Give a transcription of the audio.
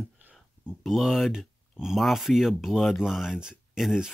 blood, mafia bloodlines in his